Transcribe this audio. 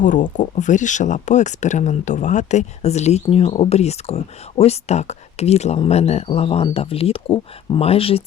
Року вирішила поекспериментувати з літньою обрізкою. Ось так квітла в мене лаванда влітку майже.